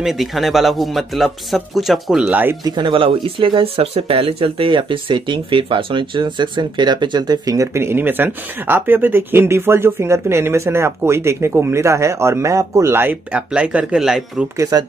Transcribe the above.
में दिखाने वाला हूँ, मतलब सब कुछ आपको लाइव दिखाने वाला हूँ। इसलिए गाइस सबसे पहले चलते हैं यहाँ पे सेटिंग, फिर पर्सनलाइजेशन सेक्शन, फिर यहाँ पे चलते हैं फिंगरप्रिंट एनिमेशन। आप यहाँ पे देखिए इन डिफॉल्ट जो फिंगरप्रिंट एनिमेशन है आपको वही देखने को मिल रहा है और मैं आपको लाइव अप्लाई करके लाइव प्रूफ के साथ।